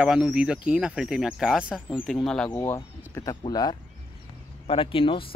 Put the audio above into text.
Gravando um vídeo aqui na frente da minha casa, onde tem uma lagoa espetacular. Para quem não